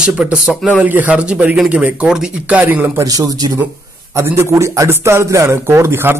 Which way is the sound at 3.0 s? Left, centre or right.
Right.